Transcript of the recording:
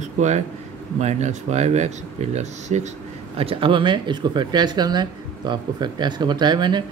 Square minus 5x plus 6। अच्छा, अब हमें इसको फैक्टराइज करना है, तो आपको फैक्टराइज का बताया मैंने।